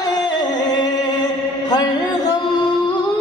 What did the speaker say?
हर गम।